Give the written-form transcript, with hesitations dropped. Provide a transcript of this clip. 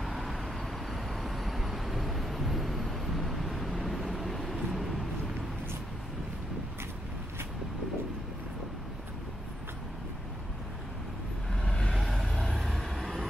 (no speech)